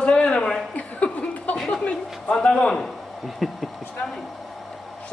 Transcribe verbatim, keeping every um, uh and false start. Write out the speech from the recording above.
Pantalloni, more? Pantalloni. Shtani.